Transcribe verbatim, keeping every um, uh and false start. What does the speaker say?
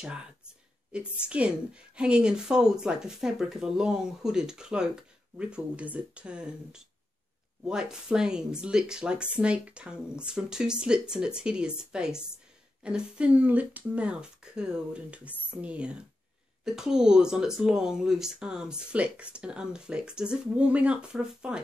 Shards. Its skin, hanging in folds like the fabric of a long hooded cloak, rippled as it turned. White flames licked like snake tongues from two slits in its hideous face, and a thin-lipped mouth curled into a sneer. The claws on its long, loose arms flexed and unflexed, as if warming up for a fight.